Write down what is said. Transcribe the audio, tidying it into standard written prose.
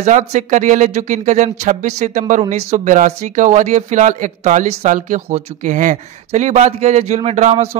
शहजाद शेख का real as जो कि इनका जन्म 26 सितंबर 1982 का और ये फिलहाल 41 साल के हो चुके हैं। चलिए बात किया जाए जुल्म ड्रामा शो।